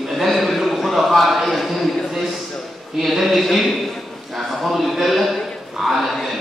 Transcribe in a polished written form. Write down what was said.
يبقى داله ال log خدها قاعدة ايا كان الأساس، هي داله ln، يعني تفاضل الدالة على الدالة.